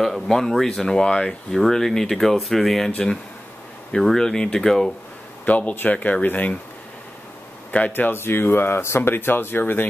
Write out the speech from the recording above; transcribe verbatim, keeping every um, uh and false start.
One reason why you really need to go through the engine. You really need to go double check everything. Guy tells you, uh, somebody tells you everything.